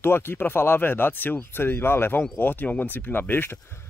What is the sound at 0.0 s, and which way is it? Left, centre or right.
Speech, left.